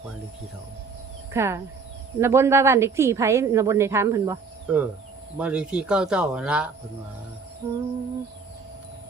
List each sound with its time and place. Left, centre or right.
1.3 s a woman's voice: centre